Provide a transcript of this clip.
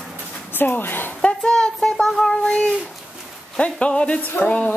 So that's it. Say bye, Harley. Thank God it's Friday.